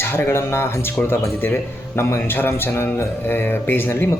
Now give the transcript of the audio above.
ವಿಚಾರಗಳನ್ನು ಹಂಚಿಕೊಳ್ತಾ ಬಂದಿದ್ದೇವೆ ನಮ್ಮ ಇನ್ಸ್ಟಾಗ್ರಾಮ್ ಚಾನಲ್ ಪೇಜ್ನಲ್ಲಿ.